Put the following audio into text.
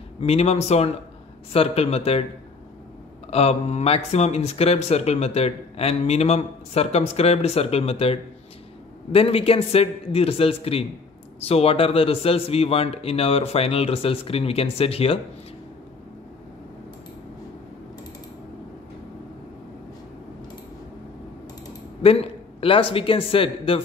Minimum zone circle method, maximum inscribed circle method, and minimum circumscribed circle method. Then we can set the result screen. So what are the results we want in our final result screen, we can set here. Then last we can set the